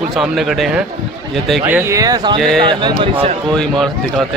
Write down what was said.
सामने खड़े हैं, ये देखिए, ये हम आपको इमारत दिखाते।